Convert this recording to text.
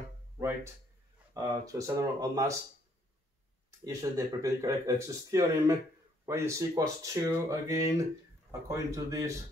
Right to the center of mass using the perpendicular axis theorem, y is equals to, again, according to this.